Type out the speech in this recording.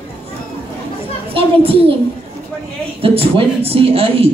17. The 28th.